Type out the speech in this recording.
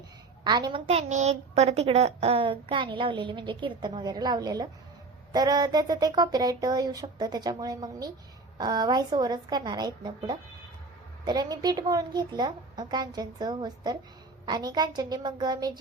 आणि मग त्यांनी एक परत इकडं गाणी लावलेली, म्हणजे कीर्तन वगैरे लावलेलं. तर त्याचं ते कॉपीराईट येऊ शकतं, त्याच्यामुळे मग मी व्हॉइस ओव्हरच करणार आहे इथनं पुढं. तर मी पीठ मळून घेतलं कांचनचं होस तर, आणि कांचनने मग मी.